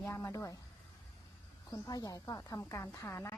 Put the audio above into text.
ยามาด้วย คุณพ่อใหญ่ก็ทำการทาหน้า